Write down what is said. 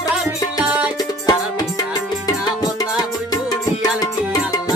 মিলাই, তারা মিঠা মিঠা হতা হইবো রিয়াল টিয়াল্লাই।